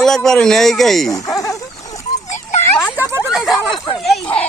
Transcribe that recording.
একবারে নেই গাই।